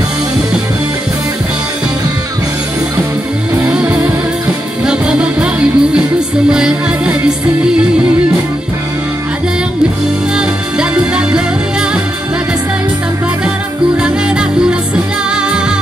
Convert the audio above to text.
Bapak-bapak, ibu-ibu semua yang ada di sini, ada yang bilang dangdut tak goyang, bagai sayur tanpa garam, kurang enak, kurang sedap.